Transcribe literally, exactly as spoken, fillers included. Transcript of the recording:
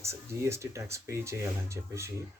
G S T tax pay చేయాలని చెప్పేసి.